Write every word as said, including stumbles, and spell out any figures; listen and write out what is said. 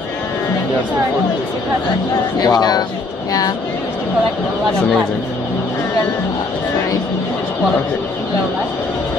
Wow. There we go. Yeah. It's amazing. Sorry. Okay.